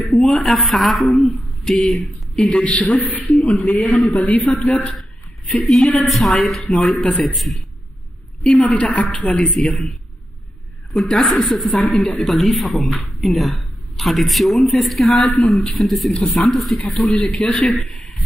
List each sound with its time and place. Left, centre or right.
0.0 s speech: centre
2.0 s a man's voice: left
3.7 s a man's voice: centre
8.5 s a man's voice: left
10.9 s speech: centre
17.3 s a man's voice: centre